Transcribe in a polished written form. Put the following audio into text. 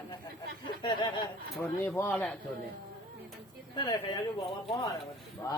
ส่วนนี้พอแล้ว ส่วนนี้ นั่นแหละ ขยันจะบอกว่าพอแล้ว บ่